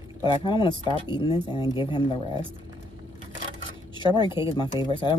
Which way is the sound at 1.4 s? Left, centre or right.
Centre.